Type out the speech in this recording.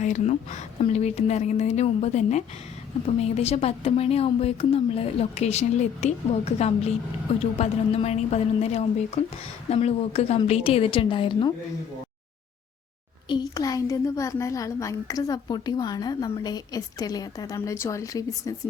ആയിരുന്നു നമ്മൾ വീട്ടിൽ നിന്ന് ഇറങ്ങുന്നതിന് മുമ്പ് തന്നെ. അപ്പം ഏകദേശം 10 മണിയാകുമ്പോഴേക്കും നമ്മൾ ലൊക്കേഷനിലെത്തി. വർക്ക് കംപ്ലീറ്റ് ഒരു 11 മണി 11:30 ആകുമ്പോഴേക്കും നമ്മൾ വർക്ക് കംപ്ലീറ്റ് ചെയ്തിട്ടുണ്ടായിരുന്നു. ഈ ക്ലയന്റ് എന്ന് പറഞ്ഞാൽ ആൾ ഭയങ്കര സപ്പോർട്ടീവാണ്. നമ്മുടെ എസ്റ്റലി, അതായത് നമ്മുടെ ജ്വല്ലറി ബിസിനസ്സിന്റെ.